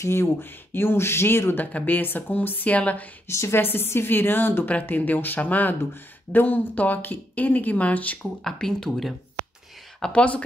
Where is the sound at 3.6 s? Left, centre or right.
Left.